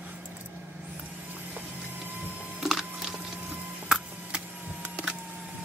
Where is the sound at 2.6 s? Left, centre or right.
Centre.